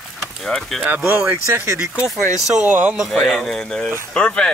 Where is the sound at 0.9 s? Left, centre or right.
Right.